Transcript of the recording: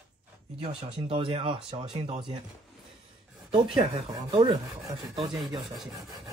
一定要小心刀尖啊，小心刀尖。刀片还好啊，刀刃还好，但是刀尖一定要小心。